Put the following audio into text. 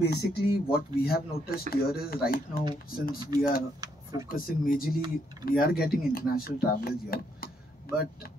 Basically, what we have noticed here is right now, since we are focusing majorly, we are getting international travelers here, but